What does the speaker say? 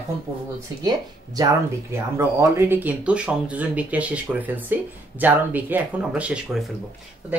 এখন পড়বো হচ্ছে গিয়ে জারণ বিক্রিয়া। আমরা অলরেডি কিন্তু সংযোজন বিক্রিয়া শেষ করে ফেলছি, জারণ বিক্রিয়া এখন আমরা শেষ করে ফেলবো। তো।